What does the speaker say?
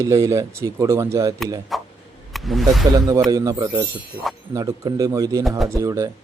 ജില്ലയിലെ ചീക്കോട് പഞ്ചായത്തിലെ മുണ്ടക്കൽ എന്ന് പറയുന്ന പ്രദേശത്ത് നടുക്കണ്ടി മൊയ്തീൻ ഹാജിയുടെ